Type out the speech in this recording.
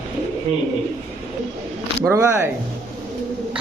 হুম হুম। বড় ভাই।